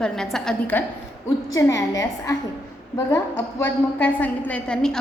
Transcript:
करण्याचा अधिकार उच्च न्यायालयास आहे. बघा, अपवाद मग काय सांगितलं आहे त्यांनी?